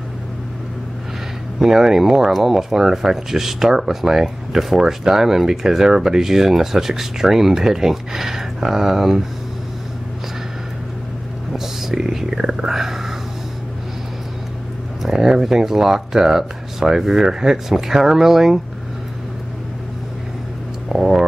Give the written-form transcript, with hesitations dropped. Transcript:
You know, anymore, I'm almost wondering if I could just start with my DeForest diamond because everybody's using such extreme bitting. Let's see here. Everything's locked up, so I've either hit some countermilling or